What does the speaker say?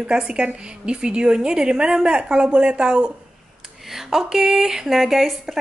Edukasikan di videonya dari mana Mbak kalau boleh tahu? Oke, nah guys,